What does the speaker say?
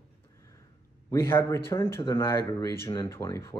We had returned to the Niagara region in 2014.